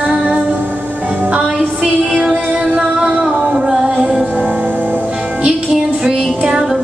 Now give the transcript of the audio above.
Are you feeling alright? You can't freak out.